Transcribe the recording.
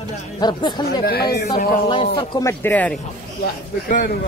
ربي يخليك، الله ينصركم، الله ينصركم الدراري. الله يحفظك.